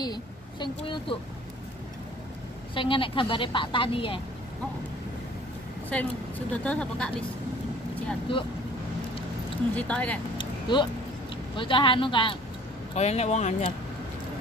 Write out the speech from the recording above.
Sing kuwi uduk. Sing enek gambare Pak Tani ya. Oh. Sing dodol sapa Kak Lis? Ciaduk. Sing sitoke kae. Duk. Bocah anu kan. Kaya nek wong anyar.